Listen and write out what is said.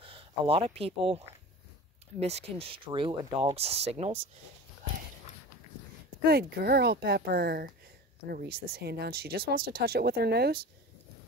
A lot of people misconstrue a dog's signals. Good. Good girl, Pepper. I'm going to reach this hand down. She just wants to touch it with her nose.